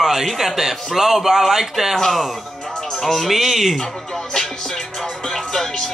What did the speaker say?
He got that flow, bro. I like that hoe. On me.